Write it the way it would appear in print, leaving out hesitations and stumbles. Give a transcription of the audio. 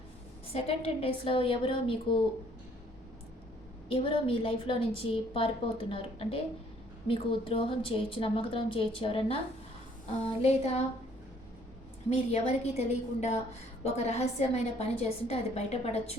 Second 10 డేస్లో ఎవరో మీ లైఫ్లో నుంచి పారిపోతున్నారు. అంటే మీకు ద్రోహం చేయొచ్చు, నమ్మకద్రోహం చేయొచ్చు ఎవరన్నా, లేదా మీరు ఎవరికీ తెలియకుండా ఒక రహస్యమైన పని చేస్తుంటే అది బయటపడచ్చు.